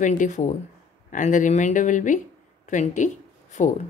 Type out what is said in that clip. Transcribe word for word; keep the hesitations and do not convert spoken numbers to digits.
twenty-four and the remainder will be twenty-four.